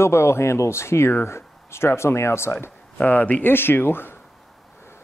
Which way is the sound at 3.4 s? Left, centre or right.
Left.